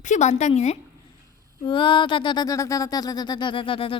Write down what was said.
피 만땅이네. 우와, 다다다다다다다다다다다다다.